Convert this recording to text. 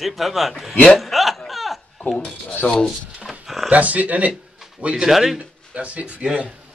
Man. Yeah? Cool. So that's it, innit? What you gonna do? Is that it? That's it, yeah.